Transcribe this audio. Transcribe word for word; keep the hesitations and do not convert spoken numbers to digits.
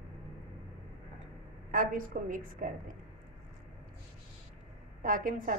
अब इसको मिक्स कर दें ताकि मसाला।